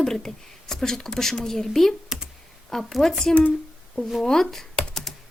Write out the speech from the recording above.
Вибрати. Спочатку пишемо ERB, а потім load.